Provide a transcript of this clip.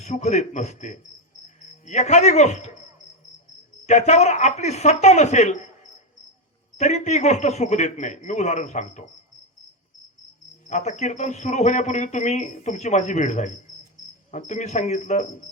सुख देत नसते. एखादी गोष्ट त्याच्यावर आपली सत्ता नसेल तरी ती गोष्ट सुख देत नाही. मी उदाहरण सांगतो. आता कीर्तन सुरू होण्यापूर्वी तुमची माझी भेट झाली आणि तुम्ही सांगितलं.